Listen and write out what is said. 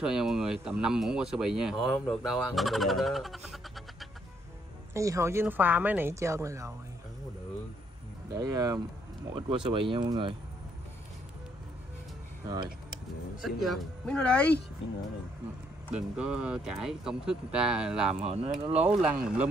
Thôi nha mọi người, tầm 5 muỗng wasabi nha. Thôi không được đâu, ăn không được đâu đó. Cái gì thôi chứ nó pha mấy này hết trơn rồi. Ăn không được. Để một ít wasabi nha mọi người. Rồi. Ít chưa? Miếng nữa đi. Miếng nữa đi. Đừng có cãi công thức người ta làm họ nó lố lăng tùm lum.